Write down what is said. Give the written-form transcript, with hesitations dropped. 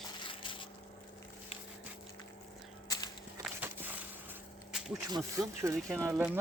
Uçmasın. Şöyle kenarlarına.